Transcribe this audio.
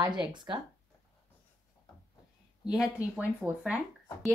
Eggs का। ये है 3.4 फ्रैंक। ये।